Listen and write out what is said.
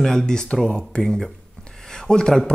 Al distro hopping. Oltre al